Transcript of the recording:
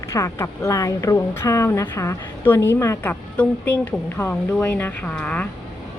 ค่ะกับลายรวงข้าวนะคะ ตัวนี้มากับตุ้งติ้งถุงทองด้วยนะคะ